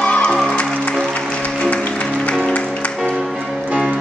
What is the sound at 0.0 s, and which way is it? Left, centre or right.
Music, left.